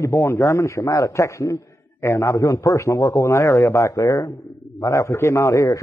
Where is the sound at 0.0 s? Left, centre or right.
Left.